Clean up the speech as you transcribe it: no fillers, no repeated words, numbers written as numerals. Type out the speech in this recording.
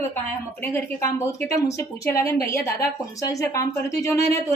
कहा हम अपने घर के काम बहुत करते हैं। हम उनसे पूछे लागेन, भैया दादा कौन सा ऐसा काम करते हो जो ना तो।